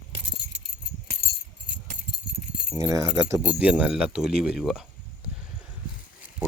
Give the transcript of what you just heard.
ഇങ്ങനെ അകത്ത് പുതിയ നല്ല തൊലി വരിക.